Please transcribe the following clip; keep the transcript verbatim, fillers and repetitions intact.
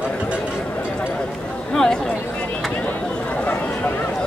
No, déjalo ahí.